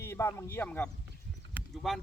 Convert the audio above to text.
ที่บ้านวังเยี่ยมครับ อยู่บ้าน